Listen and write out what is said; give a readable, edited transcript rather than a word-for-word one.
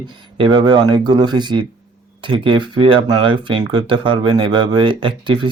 এভাবে অনেকগুলো পিসি থেকে আপনারা প্রিন্ট করতে পারবেন। এভাবে একটি।